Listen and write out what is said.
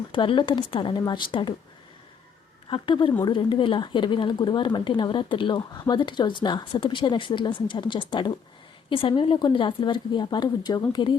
త్వరలో తన స్థానాన్ని మార్చుతాడు. అక్టోబర్ 3, 2024 గురువారం అంటే నవరాత్రుల్లో మొదటి రోజున శతభిష నక్షత్రంలో సంచారం చేస్తాడు. ఈ సమయంలో కొన్ని రాశుల వారికి వ్యాపార, ఉద్యోగం, కెరీర్.